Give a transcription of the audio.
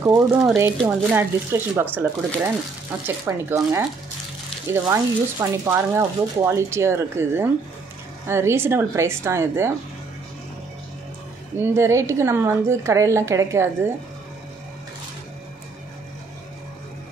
கோடும் ரேட்டும் வந்து நான் டிஸ்கிரிப்ஷன் பாக்ஸில் கொடுக்குறேன், செக் பண்ணிக்கோங்க. இதை வாங்கி யூஸ் பண்ணி பாருங்கள், அவ்வளோ குவாலிட்டியாக இருக்குது. ரீசனபிள் ப்ரைஸ் தான் இது. இந்த ரேட்டுக்கு நம்ம வந்து கடையிலலாம் கிடைக்காது.